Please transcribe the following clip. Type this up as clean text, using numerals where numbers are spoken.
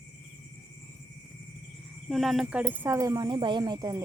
నువ్వు నన్ను కడుస్తావేమో అని భయమైతుంది.